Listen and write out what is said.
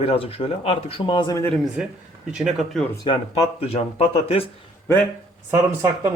Birazcık şöyle. Artık şu malzemelerimizi içine katıyoruz. Yani patlıcan, patates ve sarımsaktan.